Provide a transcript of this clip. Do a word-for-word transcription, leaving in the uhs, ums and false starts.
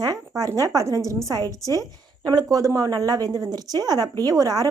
பாருங்கள், பதினஞ்சு நிமிஷம் ஆயிடுச்சு. நம்மளுக்கு கோதுமை மாவு நல்லா வெந்து வந்துருச்சு. அது அப்படியே ஒரு அரை